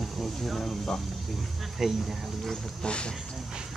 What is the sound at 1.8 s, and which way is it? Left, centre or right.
Speech, centre.